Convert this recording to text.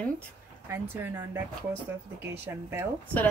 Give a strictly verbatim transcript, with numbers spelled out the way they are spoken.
And turn on that post notification bell so that.